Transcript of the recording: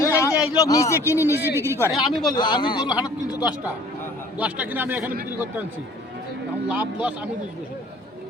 এই লোক নিজে কিনি নিজে বিক্রি করে। আমি বলি, আমি গরু হাটত কিনছি 10টা, 10টা কিনে আমি এখানে বিক্রি করতে আনছি। এখন লাভ লস আমি বুঝবো সেটা।